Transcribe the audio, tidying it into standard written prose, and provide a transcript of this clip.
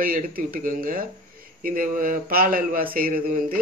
எடுத்து விட்டுக்கோங்க. இந்த பால் அல்வா செய்கிறது வந்து.